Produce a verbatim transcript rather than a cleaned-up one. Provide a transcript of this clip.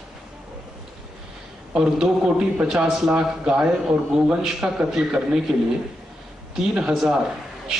और दो कोटि पचास लाख गाय और गोवंश का कत्ल करने के लिए तीन हजार।